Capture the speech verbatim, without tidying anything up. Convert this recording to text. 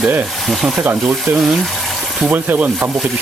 상태가 안 좋을 때는 두 번, 세 번 반복해 주시면.